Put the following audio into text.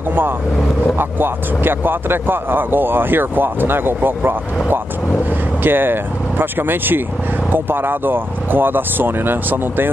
Uma A4, que a 4 é a Hero 4, né? GoPro 4, que é praticamente comparado com a da Sony, né? Só não tem.